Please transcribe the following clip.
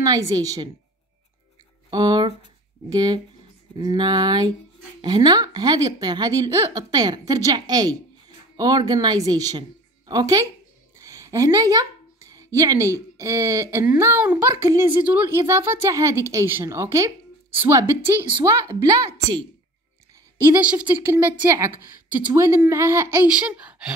Organization، organi، هنا هذه تطير، هذه ال E تطير ترجع A، organization، okay. هنايا يعني ال noun برك اللي نزيدوا له الإضافة تاع هذيك ation، okay، سواء بال T سواء بلا T. إذا شفت الكلمة تاعك تتوالم معاها ation.